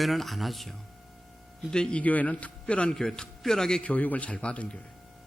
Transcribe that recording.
안 하죠. 근데 이 교회는 특별한 교회, 특별하게 교육을 잘 받은 교회.